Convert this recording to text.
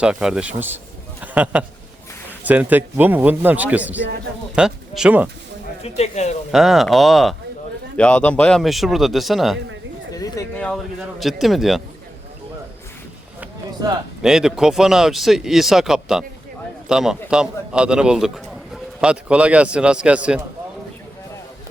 İsa kardeşimiz. Senin tek bu mu? Bundan mı çıkıyorsunuz? Ha? Şu mu? Bütün tekneler onun. Ha, aa. Ya adam bayağı meşhur burada desene. İstediği tekneyi alır gider oraya. Ciddi mi diyorsun? İsa. Neydi? Kofan avcısı İsa Kaptan. Tamam, tam adını bulduk. Hadi kolay gelsin, rast gelsin.